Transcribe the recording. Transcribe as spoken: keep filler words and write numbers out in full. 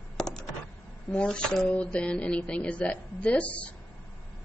More so than anything, is that this